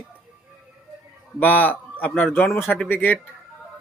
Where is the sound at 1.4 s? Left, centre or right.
Left.